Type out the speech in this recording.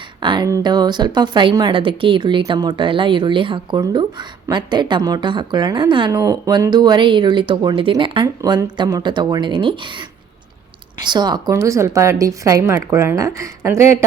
And ಸ್ವಲ್ಪ fry ಮಾಡೋದಕ್ಕೆ ಈರುಳ್ಳಿ, ಟೊಮೊಟೊ ಎಲ್ಲ, ಈರುಳ್ಳಿ ಹಾಕ್ಕೊಂಡು ಮತ್ತು ಟೊಮೊಟೊ ಹಾಕ್ಕೊಳ್ಳೋಣ. ನಾನು 1.5 ಈರುಳ್ಳಿ ತೊಗೊಂಡಿದ್ದೀನಿ ಆ್ಯಂಡ್ ಒಂದು ಟೊಮೊಟೊ ತೊಗೊಂಡಿದ್ದೀನಿ. ಸೊ ಹಾಕ್ಕೊಂಡು ಸ್ವಲ್ಪ ಡೀಪ್ ಫ್ರೈ ಮಾಡ್ಕೊಳ್ಳೋಣ. ಅಂದರೆ.